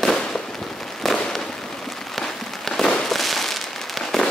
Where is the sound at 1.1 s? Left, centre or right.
Centre.